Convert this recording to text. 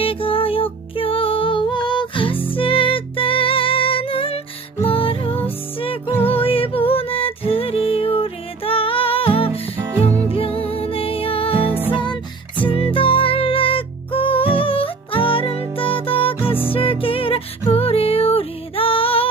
역겨워 가실 때는 말없이 고이 보내드리오리다. 영변의 야산 진달래꽃 아름따다 가실 길에 부리오리다.